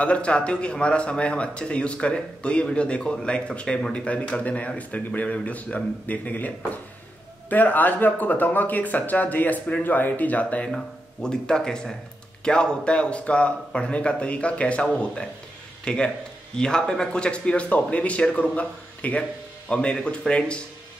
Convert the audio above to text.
अगर चाहते हो कि हमारा समय हम अच्छे से यूज़ करें तो ये वीडियो देखो, like subscribe notify भी कर देना यार इस तरह की बड़े बड़े वीडियोस देखने के लिए। तो यार आज मैं आपको बताऊंगा कि एक सच्चा जेईई एस्पिरेंट जो आईआईटी जाता है ना, वो दिखता कैसा है, क्या होता है, उसका पढ़ने का तरीका कैसा वो होता है, ठीक है। यहाँ पे मैं कुछ एक्सपीरियंस तो अपने भी शेयर करूंगा, ठीक है, और मेरे कुछ फ्रेंड्स।